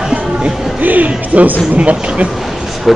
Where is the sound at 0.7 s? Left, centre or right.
Right.